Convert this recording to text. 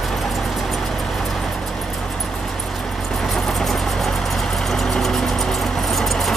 (no speech)